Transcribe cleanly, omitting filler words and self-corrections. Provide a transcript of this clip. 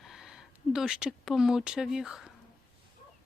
Дощик помучив їх.